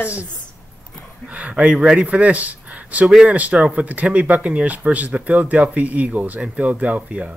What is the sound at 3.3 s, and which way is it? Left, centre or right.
Speech, right.